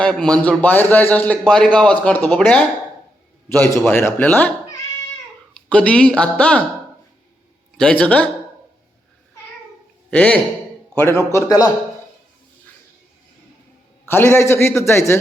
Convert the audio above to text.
काय मंजूळ बाहेर जायचं असले की बारीक आवाज काढतो. बबड्या, जायचं बाहेर आपल्याला कधी? आत्ता जायचं का? ए खोडे नको कर त्याला. खाली जायचं का इथंच जायचं?